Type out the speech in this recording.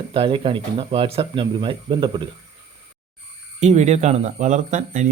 താഴെ കാണിക്കുന്ന വാട്സാപ്പ് നമ്പറുമായി ബന്ധപ്പെടുക. ഈ വീഡിയോയിൽ കാണുന്ന വളർത്താൻ.